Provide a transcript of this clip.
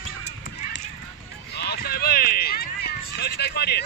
好，下一位，小姐再快点。